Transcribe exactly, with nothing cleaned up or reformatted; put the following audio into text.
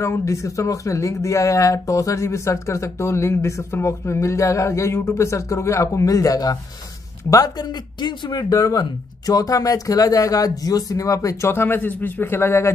रहा हूँ, description box में लिंक दिया गया है, टॉसर जी भी सर्च कर सकते हो, link description box में मिल जाएगा या यूट्यूब पे सर्च करोगे आपको मिल जाएगा। बात करेंगे किंग्समीड डरबन, चौथा मैच खेला जाएगा जियो सिनेमा पे, चौथा मैच इस पिच पे खेला जाएगा।